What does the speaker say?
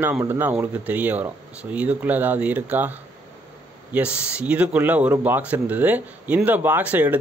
மட்டும்தான் உங்களுக்கு தெரிய வரும். ஸோ இதுக்குள்ளே ஏதாவது இருக்கா? எஸ், இதுக்குள்ளே ஒரு பாக்ஸ் இருந்தது. இந்த பாக்ஸை எடுத்து